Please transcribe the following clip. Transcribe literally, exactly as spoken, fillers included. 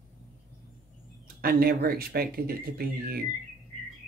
I never expected it to be you.